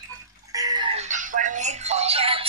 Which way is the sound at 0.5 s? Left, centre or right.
Centre.